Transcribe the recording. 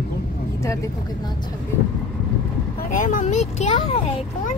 इधर देखो कितना अच्छा व्यू। अरे मम्मी क्या है, कौन?